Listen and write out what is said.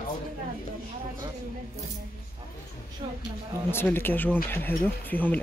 بالنسبة اللي كيعجبوهم بحال هادو فيهم.